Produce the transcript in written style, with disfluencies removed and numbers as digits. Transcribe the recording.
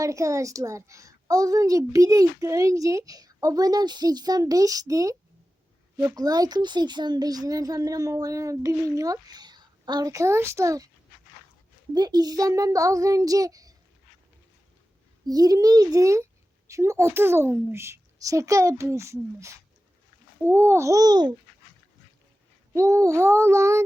Arkadaşlar, az önce bir dakika önce abonem 85'ti. Yok, like'ım 85'ti. Nereden benim abonem 1 milyon. Arkadaşlar, ve izlenmem de az önce 20 idi. Şimdi 30 olmuş. Şaka yapıyorsunuz. Oha. Oha lan.